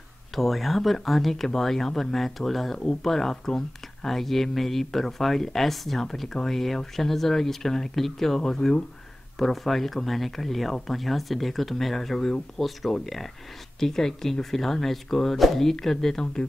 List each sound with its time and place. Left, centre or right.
0.3 s speech: centre